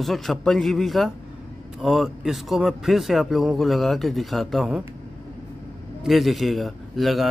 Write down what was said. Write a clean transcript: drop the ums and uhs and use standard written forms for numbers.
256 GB का। और इसको मैं फिर से आप लोगों को लगा के दिखाता हूँ। ये देखिएगा, लगा।